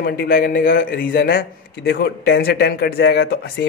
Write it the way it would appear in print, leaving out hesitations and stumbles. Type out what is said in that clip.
Multiply करने का reason है कि देखो 10 से 10 कट जाएगा तो सेम।